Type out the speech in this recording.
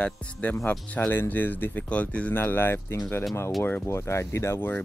That them have challenges, difficulties in their life, things that them are worried about or did I worry.